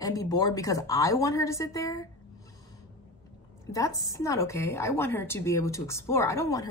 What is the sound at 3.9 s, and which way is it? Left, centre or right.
Speech, left.